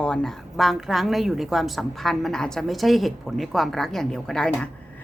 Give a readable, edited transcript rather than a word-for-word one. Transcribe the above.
อ่ะ บางครั้งในอยู่ในความสัมพันธ์มันอาจจะไม่ใช่เหตุผลในความรักอย่างเดียวก็ได้นะ